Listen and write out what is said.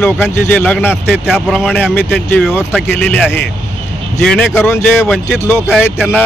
लोकांचे जे लग्न असते त्याप्रमाणे आम्ही त्यांची व्यवस्था केलेली आहे, जेणेकरून जे वंचित लोक आहेत त्यांना.